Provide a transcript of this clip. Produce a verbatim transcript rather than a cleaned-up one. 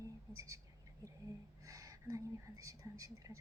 맹세시켜 이르기를 하나님이 반드시 당신들을.